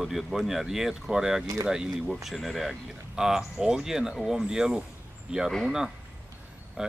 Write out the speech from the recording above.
Odvodnja rijetko reagira ili uopće ne reagira. A ovdje u ovom dijelu jaruna.